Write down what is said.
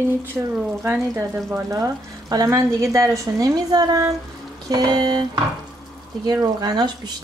ببینید چه روغنی داده بالا. حالا من دیگه درشو نمی‌ذارم که دیگه روغناش بیشتر.